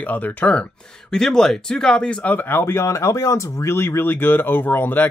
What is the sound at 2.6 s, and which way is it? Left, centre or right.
Speech, left.